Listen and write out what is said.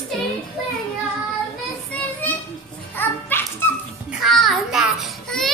This is it. A.